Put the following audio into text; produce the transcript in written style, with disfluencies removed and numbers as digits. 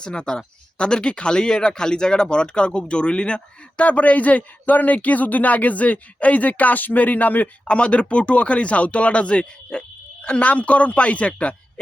না তারা? তাদের কি খালি, এটা খালি জায়গাটা ভরাট করা খুব জরুরি না? তারপরে এই যে ধরেন এই কিছুদিন আগে যে এই যে কাশ্মীরি নামে আমাদের পটুয়াখালী ঝাউতলাটা যে নামকরণ পাইছে একটা,